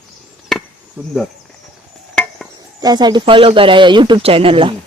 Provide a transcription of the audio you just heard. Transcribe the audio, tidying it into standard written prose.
सुंदर. त्यासाठी फॉलो करा युट्यूब चॅनलला.